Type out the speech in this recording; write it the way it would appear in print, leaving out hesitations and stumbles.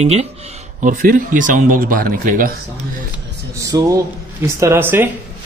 और फिर ये साउंड बॉक्स बाहर निकलेगा। सो इस तरह से।